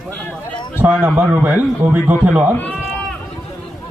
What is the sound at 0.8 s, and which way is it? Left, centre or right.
A man's voice, right.